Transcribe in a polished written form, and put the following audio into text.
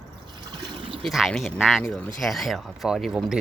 ที่ถ่ายไม่เห็นหน้านี่แบบไม่ใช่อะไรหรอกครับเพราะที่ผมถือ